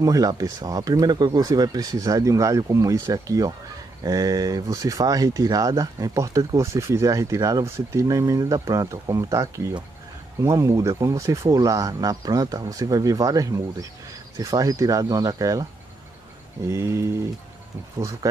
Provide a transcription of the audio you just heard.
Vamos lá, pessoal. A primeira coisa que você vai precisar é de um galho como esse aqui, ó. Você faz a retirada. É importante que você fizer a retirada, você tira na emenda da planta, ó, como tá aqui, ó. Uma muda. Quando você for lá na planta, você vai ver várias mudas. Você faz a retirada de uma daquela e você